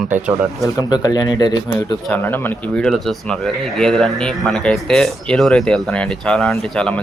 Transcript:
ఉంటాయి చూడండి. Welcome to Kalyani dairy farm YouTube channel అండి. మనకి వీడియోలో చూస్తున్నారు కదా, ఈ గేదెలన్నీ మనకైతే ఏలూరు అయితే వెళ్తున్నాయండి. చాలా అంటే చాలా.